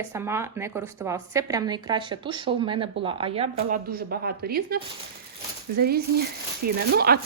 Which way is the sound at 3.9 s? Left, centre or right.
Right.